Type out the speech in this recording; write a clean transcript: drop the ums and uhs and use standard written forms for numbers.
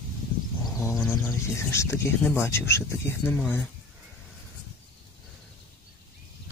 Ого, вона навіть я ще таких не бачив, ще таких немає.